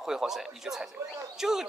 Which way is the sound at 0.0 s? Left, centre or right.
Centre.